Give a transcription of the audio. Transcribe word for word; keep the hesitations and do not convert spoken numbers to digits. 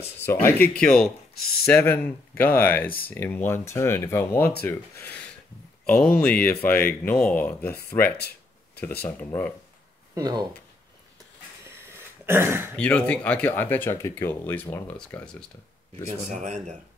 So I could kill seven guys in one turn if I want to. Only if I ignore the threat to the Sunken Road. No. You don't think I could? I bet you I could kill at least one of those guys this turn. This You can one. Surrender.